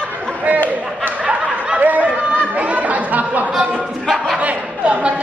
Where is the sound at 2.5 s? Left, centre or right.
Right.